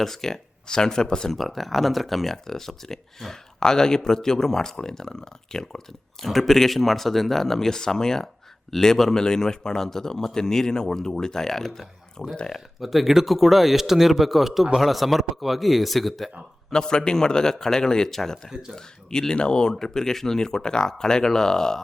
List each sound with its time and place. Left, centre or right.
0.0 s speech: centre
1.3 s speech: centre
6.2 s speech: centre
16.7 s speech: centre
19.1 s speech: centre